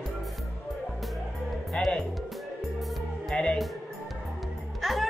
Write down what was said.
Headache. Headache. I don't